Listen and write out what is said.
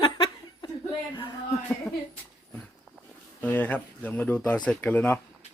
เล่นอร่อย โอเคครับ เดี๋ยวมาดูตอนเสร็จกันเลยเนาะ